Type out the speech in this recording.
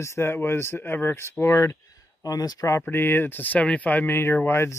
That was ever explored on this property. It's a 75 meter wide